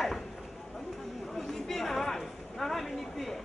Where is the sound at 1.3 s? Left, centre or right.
Centre.